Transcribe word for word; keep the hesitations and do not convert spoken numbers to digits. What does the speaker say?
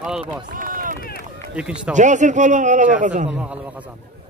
Halol bos. Ikkinchi tovoq. Jasur polvon g'alaba qozondi. Jasur Polvon g'alaba qozondi.